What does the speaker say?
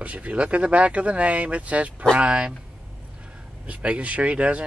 If you look at the back of the name, it says Prime. Just making sure he doesn't.